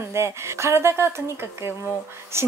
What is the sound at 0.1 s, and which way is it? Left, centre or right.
A woman's voice, right.